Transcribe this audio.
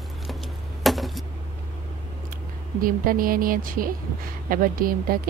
ডিমটা নিয়ে নিয়েছি। এবার ডিমটাকে